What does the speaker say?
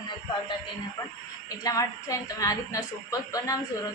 નથી ભાવતા તેને પણ. એટલા માટે થઈને તમે આ રીતના સૂપ જ બનાવજો.